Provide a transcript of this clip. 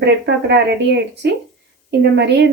Bread pakoda ready ஆயிடுச்சு. இந்த மாதிரியே.